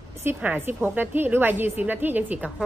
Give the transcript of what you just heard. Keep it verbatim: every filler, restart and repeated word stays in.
สิบห้า สิบหกนาทีหรือว่ายี่สิบนาทีจังซี่ก็